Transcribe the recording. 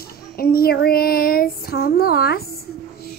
And here is Tom Ross.